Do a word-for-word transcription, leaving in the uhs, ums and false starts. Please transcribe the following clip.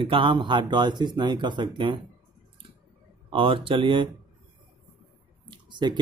इनका हम हाइड्रोलिसिस नहीं कर सकते हैं। और चलिए सेकेंड।